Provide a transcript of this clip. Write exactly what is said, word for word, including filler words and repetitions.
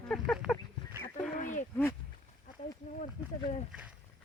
आता ह्यो एक, आता इथनं वरती सगळं.